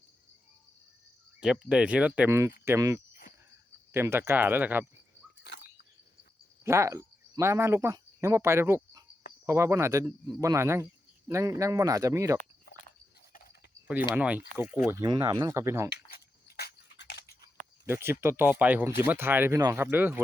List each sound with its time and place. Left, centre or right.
1.4 s speech: centre
5.4 s bird: left
6.7 s speech: centre
13.3 s cricket: left
14.2 s speech: centre
15.9 s dog: left
17.8 s speech: centre